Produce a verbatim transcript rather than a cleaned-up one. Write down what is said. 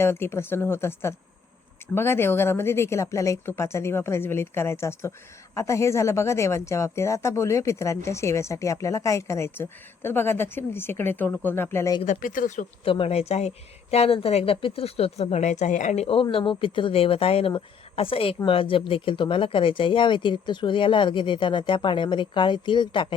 आपल्यावरती प्रसन्न होत असतात. बघा, देवघरामध्ये देखील आपल्याला एक तुपाचा दिवा प्रज्वलित करायचा असतो. आता हे झालं बघा देवांच्या बाबतीत. आता बोलूया पितरांच्या सेवेसाठी आपल्याला काय करायचं. तर बघा, दक्षिण दिशेकडे तोंड करून आपल्याला एकदा पितृसूक्त म्हणायचं आहे, त्यानंतर एकदा पितृस्तोत्र म्हणायचं आहे आणि ओम नमो पितृदेवताय नमः असं एक माळ जप देखील तुम्हाला करायचं आहे. या व्यतिरिक्त सूर्याला अर्घ्य देताना त्या पाण्यामध्ये काळे तीळ टाकायचे.